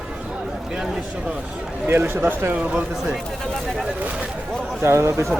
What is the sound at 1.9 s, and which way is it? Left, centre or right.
Speech, right.